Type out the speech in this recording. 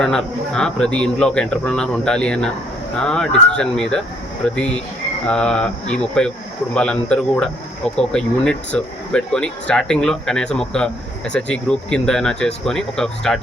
ప్రతి ఇంట్లో ఒక ఎంటర్ప్రనర్ ఉండాలి అన్న డిసిషన్ మీద ప్రతి ఈ 30 కుటుంబాలందరూ కూడా ఒక్కొక్క యూనిట్స్ పెట్టుకొని స్టార్టింగ్లో కనీసం ఒక ఎస్హెచ్జి గ్రూప్ కింద అయినా చేసుకొని ఒక స్టార్ట్.